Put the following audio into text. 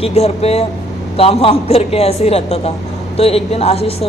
कि घर पे काम वाम करके ऐसे ही रहता था। तो एक दिन आशीष सर।